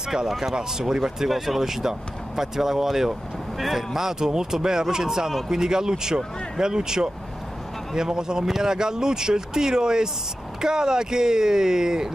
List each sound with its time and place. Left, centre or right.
0.6 s speech: right
1.3 s speech: centre